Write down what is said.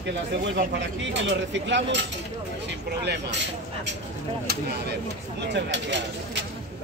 Que las devuelvan para aquí, que los reciclamos sin problema. A ver, muchas gracias.